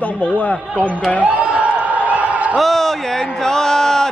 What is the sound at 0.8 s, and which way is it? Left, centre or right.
Speech, left.